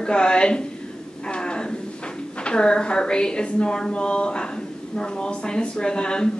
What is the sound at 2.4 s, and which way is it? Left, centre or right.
A woman's voice, centre.